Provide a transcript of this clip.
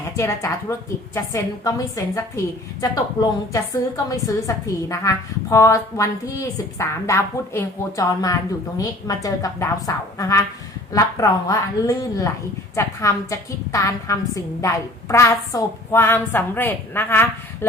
เจรจาธุรกิจจะเซ็นก็ไม่เซ็นสักที จะตกลงจะซื้อก็ไม่ซื้อสักทีนะคะ พอวันที่ 13 ดาวพุธเองโคจรมาอยู่ตรงนี้มาเจอกับดาวเสาร์นะคะ รับรองว่าลื่นไหล จะทำจะคิดการทำสิ่งใด ประสบความสำเร็จนะคะ